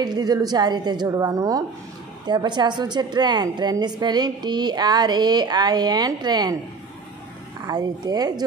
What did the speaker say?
દીધેલું છે, આ રીતે જોડવાનું. ત્યાર પછી આ શું છે? ટ્રેન. ટ્રેનની spelling TRAIN, train. આ રીતે.